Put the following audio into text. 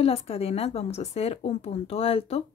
Las cadenas vamos a hacer un punto alto.